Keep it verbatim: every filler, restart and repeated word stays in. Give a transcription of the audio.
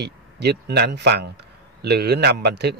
ยึดนั้นฟัง หรือนำบันทึก